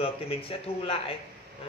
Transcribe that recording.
Được thì mình sẽ thu lại.